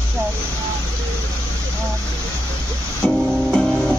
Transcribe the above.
Сейчас.